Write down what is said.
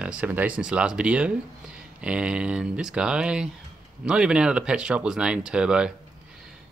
7 days since the last video, and this guy, not even out of the pet shop, was named Turbo.